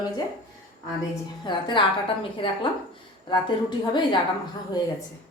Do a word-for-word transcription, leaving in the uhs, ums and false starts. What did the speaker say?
এই যে, আর এই যে রাতের আটাটা মেখে রাখলাম, রাতে রুটি হবে। এই যে আটা মাখা হয়ে গেছে।